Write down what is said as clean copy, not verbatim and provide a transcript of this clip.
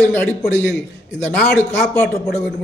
என்ற அடிப்படையில் இந்த நாடு காப்பாற்றப்பட வேண்டும்.